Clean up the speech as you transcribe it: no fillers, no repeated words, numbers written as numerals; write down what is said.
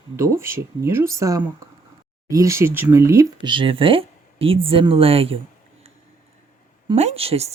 Довші, ніж у самок. Більшість джмелів живе під землею. Меншість.